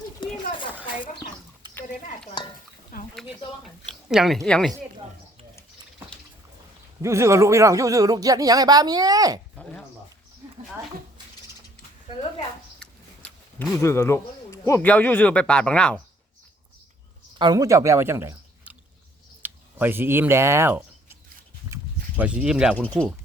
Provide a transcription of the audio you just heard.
ที่รถออกไปก็หันจะได้มาตอน เอามีตัวว่าหัน อิหยังนี่อิหยังนี่ อยู่ซื่อกับลูกพี่น้องอยู่ซื่อกับลูกเกียดนี่หยังไอ้บ้าเมีย ก็รู้แบบ อยู่ซื่อกับลูกกูเกี่ยวอยู่ซื่อไปปาดบางนาว เอาหมูเจ้าแปลว่าจังได ข่อยสิอิ่มแล้ว ข่อยสิอิ่มแล้วคุณครู